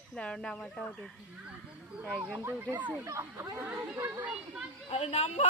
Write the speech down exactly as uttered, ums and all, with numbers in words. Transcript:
দাঁড়াও, নামাটাও দেখি। একজন তো উঠেছে। আরে নামবা।